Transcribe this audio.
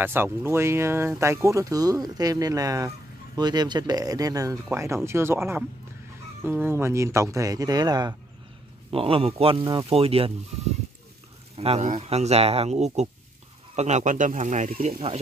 Sổng nuôi tay cút các thứ thêm nên là nuôi thêm chân bệ nên là quái nó cũng chưa rõ lắm. Nhưng mà nhìn tổng thể như thế là nó cũng là một con phôi điền, hàng già, hàng u cục. Bác nào quan tâm hàng này thì cứ điện thoại.